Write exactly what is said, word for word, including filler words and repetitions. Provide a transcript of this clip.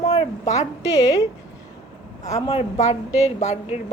আমার বার্থডে আমার বার্থডের বার্থডের।